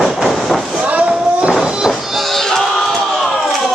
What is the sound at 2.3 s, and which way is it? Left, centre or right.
Music, centre.